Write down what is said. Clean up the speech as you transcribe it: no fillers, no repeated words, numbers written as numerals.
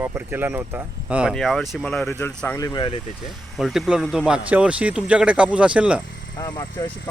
वापर केला नव्हता, पण यावर्षी मला रिझल्ट चांगले मिळाले त्याचे. मल्टीप्लर तो मागच्या वर्षी तुमच्याकडे कापूस असेल ना? हा, मागच्या वर्षी.